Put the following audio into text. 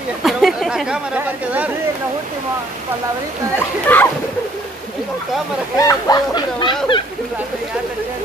La cámara va a quedar. Sí, las últimas palabritas. En la cámara queda todo grabado.